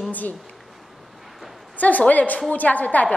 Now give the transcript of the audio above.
济。这所谓的出家，就代表。